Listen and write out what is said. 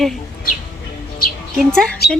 กินซะเป็น